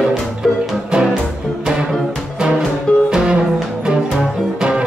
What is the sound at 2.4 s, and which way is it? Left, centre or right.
Music, centre.